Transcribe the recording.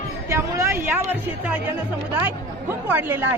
त्यामुळं या वर्षीचा जनसमुदाय खूप वाढलेला आहे.